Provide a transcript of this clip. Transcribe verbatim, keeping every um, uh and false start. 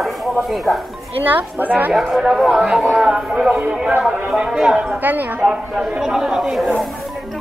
Enough? This one? Kani ah.